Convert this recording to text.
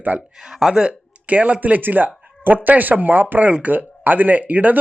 അത് കേരളത്തിലെ ചില കൊട്ടേഷൻ മാപ്രകൾക്ക് അതിനെ ഇടതു.